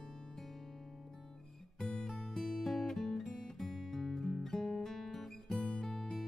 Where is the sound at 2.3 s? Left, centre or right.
Centre.